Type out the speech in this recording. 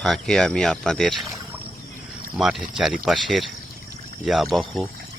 ফাঁকে আমি আপনাদের মাঠের চারিপাশের যে আবহ,